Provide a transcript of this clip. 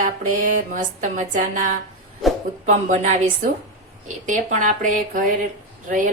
આપણે મસ્ત મજાના ઉત્પમ બનાવીશું. તે પણ આપણે ઘરે રહેલ.